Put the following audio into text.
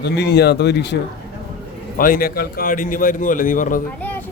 മിനിഞ്ഞാത്ത പരീക്ഷ അതിനേക്കാൾ കാഠിന്യമായിരുന്നു അല്ലേ നീ പറഞ്ഞത്?